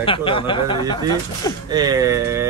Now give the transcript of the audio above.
Ecco, danno per dirti. E